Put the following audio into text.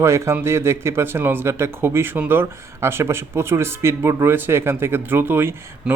এখান দিয়ে দেখতে পাচ্ছেন লঞ্চঘাটটা খুবই সুন্দর, আশেপাশে প্রচুর স্পিডবোট রয়েছে। এখান থেকে দ্রুতই।